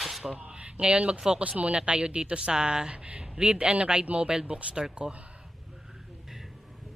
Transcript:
Ko. Ngayon, mag-focus muna tayo dito sa Read and Ride Mobile Bookstore ko.